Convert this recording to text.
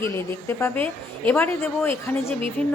গেলে দেখতে পাবে। এবারে দেব এখানে যে বিভিন্ন।